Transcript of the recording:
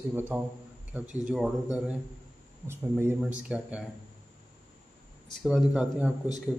बताऊँ कि आप चीज़ जो ऑर्डर कर रहे हैं उसमें मेजरमेंट्स क्या क्या हैं। इसके बाद दिखाते हैं आपको इसके।